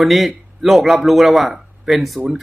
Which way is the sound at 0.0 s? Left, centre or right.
Centre.